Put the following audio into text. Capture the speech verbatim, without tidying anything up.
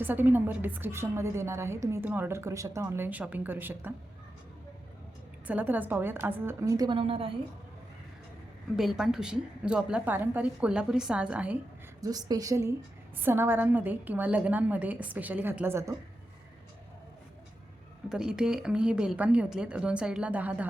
त्यासाठी मी नंबर डिस्क्रिप्शनमध्ये देणार आहे, तुम्ही इथून ऑर्डर करू शकता, ऑनलाईन शॉपिंग करू शकता. चला तर आज पाहूयात. आज मी इथे बनवणार आहे बेलपान ठुशी, जो आपला पारंपरिक कोल्हापुरी साज आहे, जो स्पेशली सणावारांमध्ये किंवा लग्नांमध्ये स्पेशली घातला जातो. तर इथे मी हे बेलपान घेतलेत, दोन साईडला दहा दहा.